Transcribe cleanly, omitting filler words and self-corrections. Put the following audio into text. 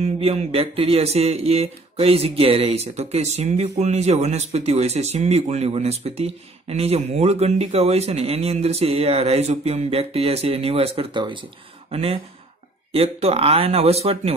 Bacteria છે એ કઈ જગ્યાએ રહે છે? તો કે શિંબી કુળની જે વનસ્પતિ હોય છે, શિંબી કુળની વનસ્પતિ, એની જે મૂળ ગંડિકા હોય છે ને એની અંદર છે એ આ રાઇઝોબિયમ બેક્ટેરિયા છે એ નિવાસ કરતા હોય છે. અને એક તો આ એના વસવાટની